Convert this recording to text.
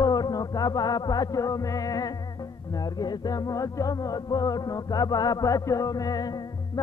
نو کبا پچو میں نرگس مول چوموت پوٹ نو کبا پچو میں۔